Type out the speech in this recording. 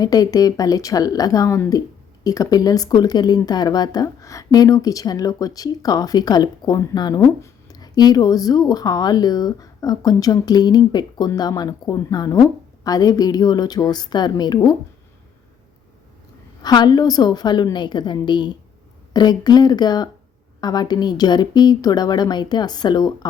అయితే భలే చల్లగా ఉంది. ఇక పిల్లలు స్కూల్కి వెళ్ళిన తర్వాత నేను కిచెన్లోకి వచ్చి కాఫీ కలుపుకుంటున్నాను. ఈరోజు హాల్ కొంచెం క్లీనింగ్ పెట్టుకుందాం అనుకుంటున్నాను. అదే వీడియోలో చూస్తారు మీరు. హాల్లో సోఫాలు ఉన్నాయి కదండి, రెగ్యులర్గా వాటిని జరిపి తుడవడం అయితే అస్సలు.